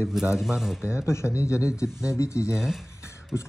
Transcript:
विराजमान होते हैं। तो शनि जनित जितने भी चीज़ें हैं उसको।